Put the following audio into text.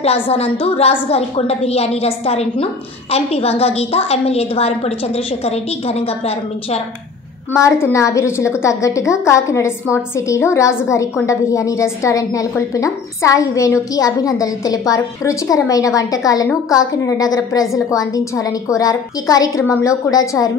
Plaza నందు రాజుగారి కొండ బిర్యానీ రెస్టారెంట్ను ఎంపీ వంగా గీత, ఎమ్మెల్యే ద్వారంపూడి చంద్రశేఖర్ రెడ్డి ఘనంగా ప్రారంభించారు. మారుతున్న అభిరుచులకు తగ్గట్టుగా కాకినాడ స్మార్ట్ సిటీలో రాజుగారి కొండ బిర్యానీ రెస్టారెంట్ నెలకొల్పిన సాయి వేణుకి అభినందనలు తెలిపారు. రుచికరమైన వంటకాలను కాకినాడ నగర ప్రజలకు అందించాలని కోరారు. ఈ కార్యక్రమంలో కూడా చైర్మన్